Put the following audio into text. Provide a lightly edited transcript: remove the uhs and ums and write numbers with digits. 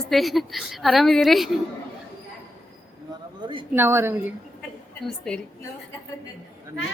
ನಮಸ್ತೆ, ಆರಾಮಿದ್ದೀರಿ? ನಾವು ಆರಾಮಿದ್ದೀವಿ. ನಮಸ್ತೆ ರೀ.